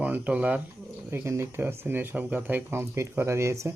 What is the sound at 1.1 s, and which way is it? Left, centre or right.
Speech, right.